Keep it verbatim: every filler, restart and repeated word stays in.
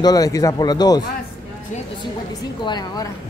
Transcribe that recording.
Dólares quizás por las dos. Más, ciento cincuenta y cinco valen ahora.